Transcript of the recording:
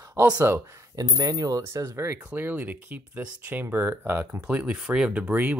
Also, in the manual, it says very clearly to keep this chamber completely free of debris.